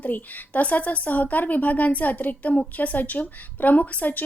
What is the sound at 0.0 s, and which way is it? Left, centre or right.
Speech, left.